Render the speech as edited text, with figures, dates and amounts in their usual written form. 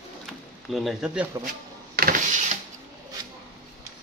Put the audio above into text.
Lươn này rất đẹp các bạn.